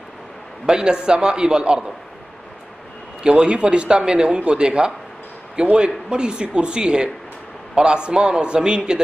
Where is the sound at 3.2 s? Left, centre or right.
Right.